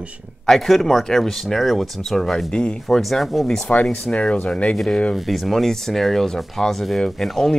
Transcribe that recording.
I could mark every scenario with some sort of ID. For example, these fighting scenarios are negative, these money scenarios are positive, and only